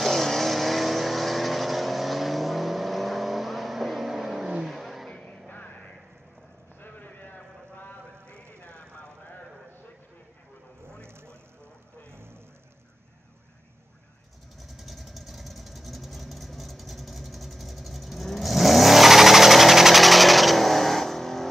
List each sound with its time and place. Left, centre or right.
0.0 s vehicle: centre
5.5 s vehicle: left
6.8 s clip-clop: left
10.9 s vehicle: right
14.8 s vehicle: centre